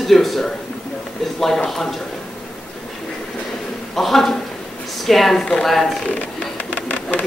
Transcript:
Seducer is like a hunter. A hunter scans the landscape, looking